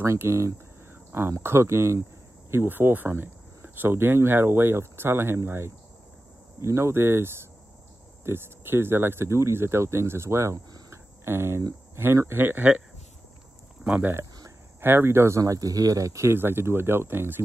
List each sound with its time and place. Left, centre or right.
0.0 s speech: right
10.9 s cricket: right
11.9 s speech: right
13.8 s speech: centre
14.8 s speech: right